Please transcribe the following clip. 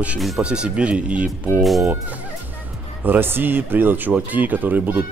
И по всей Сибири, и по России приедут чуваки, которые будут